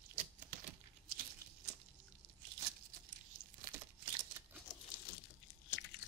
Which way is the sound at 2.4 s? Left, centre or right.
Right.